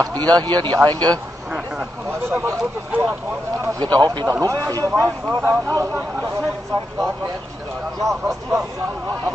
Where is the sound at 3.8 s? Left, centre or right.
Right.